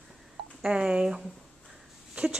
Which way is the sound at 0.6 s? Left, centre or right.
Centre.